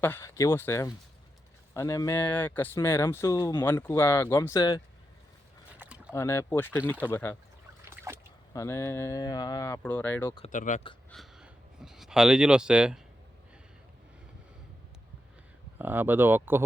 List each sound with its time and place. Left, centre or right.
0.0 s speech: centre
5.8 s a sound: centre
6.1 s speech: centre
7.9 s boat: centre
8.5 s speech: centre
10.3 s speech: left
11.1 s a sound: centre
15.8 s speech: centre